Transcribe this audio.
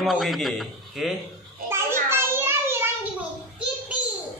Mau Kiki? Oke. Tadi Kaira bilang gini, Kitty.